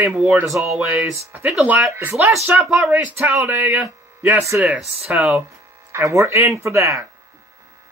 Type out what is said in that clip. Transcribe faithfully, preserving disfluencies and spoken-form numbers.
Award as always. I think the last is the last shot pot race Talladega. Yes, it is. So, and we're in for that.